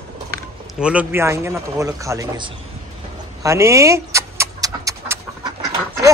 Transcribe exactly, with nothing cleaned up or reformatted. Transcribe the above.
वो लोग भी आएंगे ना तो वो लोग खा लेंगे सब। हनी।